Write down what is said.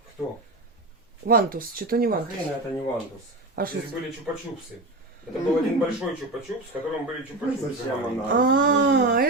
Кто? Вантус, чи то не вантус? Хрена это не вантус. Здесь А що це? были чупа-чупсы. Это был один большой чупа-чупс, в котором были чупа-чупсы. Зачем она? А,